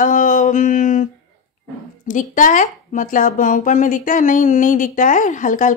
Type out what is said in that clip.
दिखता है, मतलब ऊपर में दिखता है, नहीं दिखता है, हल्का।